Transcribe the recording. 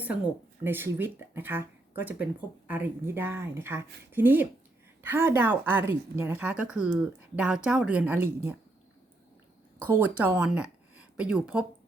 สงบในชีวิตนะคะ ก็จะเป็นภพอรินี้ได้นะคะ ทีนี้ ถ้าดาวอริเนี่ยนะคะก็คือดาวเจ้าเรือนอริเนี่ย โคจรเนี่ยไปอยู่ภพ